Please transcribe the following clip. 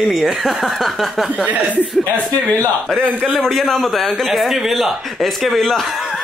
नहीं है। एसके वेला। अरे अंकल ने बढ़िया नाम बताया। अंकल क्या है? एसके वेला। एसके वेला।